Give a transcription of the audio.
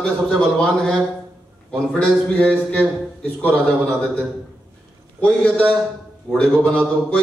सबसे बलवान है, कॉन्फिडेंस भी है इसके, इसको राजा बना देते हैं। कोई कहता है घोड़े को बना दो, कोई।